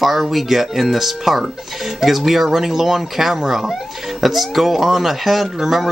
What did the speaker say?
far we get in this part, because we are running low on camera. Let's go on ahead. Remember